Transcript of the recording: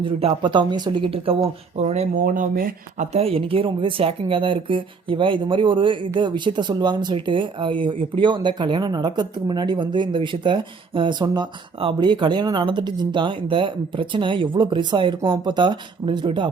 சொல்லிட்டு அப்பத்தாவுமே சொல்லிக்கிட்டு இருக்கவும் உடனே மோகனாவுமே அத்தை எனக்கே ரொம்பவே ஷாக்கிங்காக தான் இருக்குது, இவ இது மாதிரி ஒரு இது விஷயத்த சொல்லுவாங்கன்னு சொல்லிட்டு எப்படியோ இந்த கல்யாணம் நடக்கிறதுக்கு முன்னாடி வந்து இந்த விஷயத்த சொன்னான். அப்படியே கல்யாணம் நடந்துட்டுச்சுன்னா இந்த பிரச்சனை எவ்வளோ பெருசாக இருக்கும் அப்பத்தா அப்படின்னு சொல்லிட்டு.